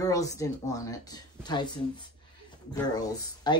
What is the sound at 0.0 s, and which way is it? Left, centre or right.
Speech, centre.